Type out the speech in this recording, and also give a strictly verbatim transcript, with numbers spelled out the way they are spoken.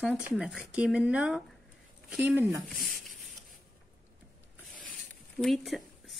سنتيمتر كي منا كي منا. ثمانية.